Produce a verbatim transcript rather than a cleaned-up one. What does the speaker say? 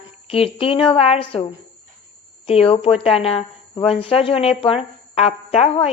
કીર્તિનો વારસો તેઓ પોતાના વંશજોને પણ આપતા હોય.